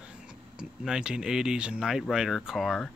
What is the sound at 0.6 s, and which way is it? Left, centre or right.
Speech, centre.